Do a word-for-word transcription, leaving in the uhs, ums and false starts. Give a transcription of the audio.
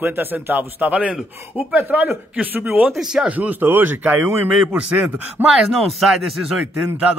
Centavos, está valendo. O petróleo, que subiu ontem, se ajusta hoje, caiu um vírgula cinco por cento, mas não sai desses oitenta.